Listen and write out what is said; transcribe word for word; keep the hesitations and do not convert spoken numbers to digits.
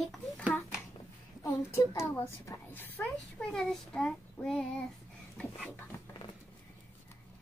Pikmi Pop and two L O L Surprise. First, we're gonna start with Pikmi Pop.